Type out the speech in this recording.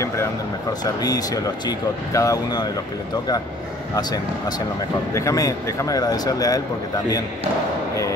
Siempre dando el mejor servicio, los chicos, cada uno de los que le toca, hacen lo mejor. Déjame agradecerle a él porque también.